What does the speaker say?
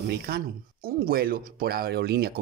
Americano. Un vuelo por aerolínea.